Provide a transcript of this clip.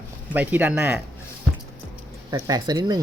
ไว้ที่ด้านหน้า แปลกๆสักนิดหนึ่ง